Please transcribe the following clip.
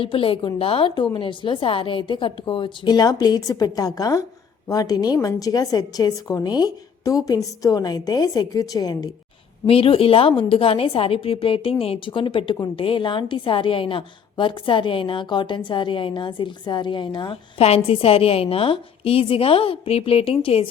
Help లేకుండా 2 మినిట్స్లో శారీ అయితే కట్టుకోవచ్చు. ఇలా ప్లీట్స్ పెట్టాక వాటిని మంచిగా సెట్ చేసుకొని 2 పిన్స్తోనైతే సెక్యూర్ చేయండి. మీరు ఇలా ముందుగానే శారీ ప్రీప్లేటింగ్ నేర్చుకొని పెట్టుకుంటే ఎలాంటి శారీ అయినా, వర్క్ శారీ అయినా, కాటన్ శారీ అయినా, సిల్క్ శారీ అయినా, ఫ్యాన్సీ శారీ అయినా ఈజీగా ప్రీప్లేటింగ్.